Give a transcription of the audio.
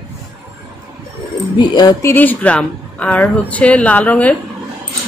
30 গ্রাম, আর হচ্ছে লাল রঙের।